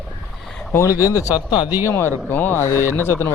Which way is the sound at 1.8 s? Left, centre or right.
Left.